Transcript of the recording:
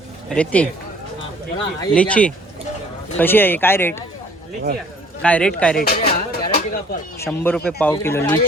रेती लिची कशी आहे? काय रेट? काय रेट? काय रेट? 100 रुपये पाव किलो. लिची.